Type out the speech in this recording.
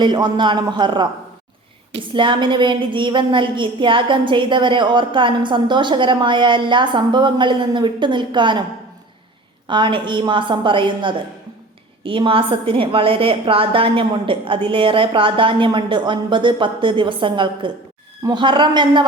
ഒന്നാണ് മുഹറം. ഇസ്ലാമിന് വേണ്ടി ജീവൻ നൽകി ത്യാഗം ചെയ്തവരെ ഓർക്കാനും സന്തോഷകരമായ എല്ലാ സംഭവങ്ങളിൽ നിന്ന് വിട്ടുനിൽക്കാനും ആണ് ഈ മാസം പറയുന്നത്. ഈ മാസത്തിന് വളരെ പ്രാധാന്യമുണ്ട്. അതിലേറെ പ്രാധാന്യമുണ്ട് 9, 10 ദിവസങ്ങൾക്ക്. മുഹറം എന്ന